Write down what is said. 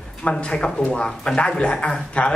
มันใช้กับตัวมันได้อยู่แล้วอ่ะ ครับ